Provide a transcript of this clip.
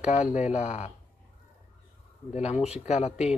De la música latina.